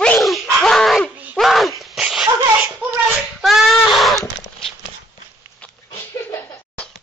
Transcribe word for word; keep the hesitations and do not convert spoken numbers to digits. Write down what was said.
Three, one, one. Okay, we'll run. Ah!